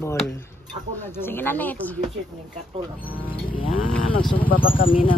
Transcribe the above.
Sige na, Net. Yan, magsugba pa kami ng